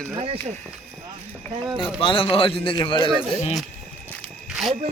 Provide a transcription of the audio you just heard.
నా పానం పోవాల్సిందే, నేను పడలేదు.